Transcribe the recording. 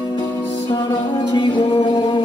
사라지고.